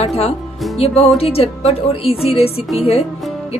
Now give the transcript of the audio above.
पराठा। ये बहुत ही झटपट और इजी रेसिपी है। ये।